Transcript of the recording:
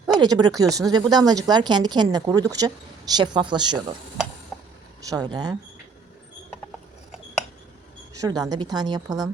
Böylece bırakıyorsunuz ve bu damlacıklar kendi kendine kurudukça şeffaflaşıyorlar. Şöyle. Şuradan da bir tane yapalım.